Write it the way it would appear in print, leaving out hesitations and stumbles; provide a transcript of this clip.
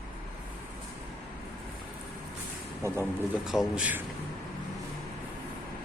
Adam burada kalmış.